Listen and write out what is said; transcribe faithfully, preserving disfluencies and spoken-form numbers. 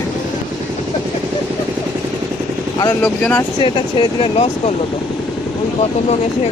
আরো লোকজন আসছে, এটা ছেড়ে দিলে লস করলো তো। ওই কত লোক এসে।